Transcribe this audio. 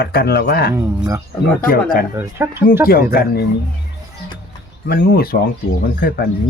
ดกันละว่า เนาะ งูเกี่ยวกัน งูเกี่ยวกันนี่ มันงูสองตัว มันเคยพัน